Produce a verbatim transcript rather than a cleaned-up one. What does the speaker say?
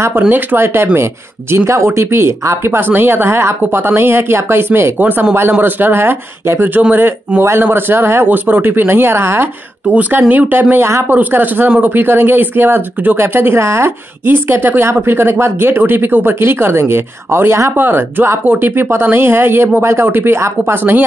यहाँ पर नेक्स्ट वाले टैब में जिनका O T P आपके पास नहीं आता है, आपको पता नहीं है कि आपका इसमें कौन सा mobile number register है या फिर जो मेरे mobile number register है उस पर O T P नहीं आ रहा है, तो उसका न्यू टैब में यहाँ पर उसका रजिस्ट्रेशन नंबर को फिल करेंगे। इसके बाद जो कैप्चा दिख रहा है इस कैप्चा को यहाँ पर फिल करने के बाद gate O T P के ऊपर क्लिक कर देंगे और यहाँ पर जो आपको O T P पता नहीं है, ये मोबाइल का O T P आपको पास नहीं।